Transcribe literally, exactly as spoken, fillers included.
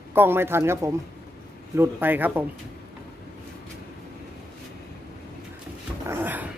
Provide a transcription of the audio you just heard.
กล้องไม่ทันครับผม หลุดไปครับผม